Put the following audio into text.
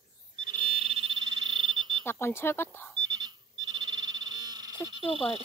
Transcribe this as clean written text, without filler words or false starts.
약간 철 같아. 색조가.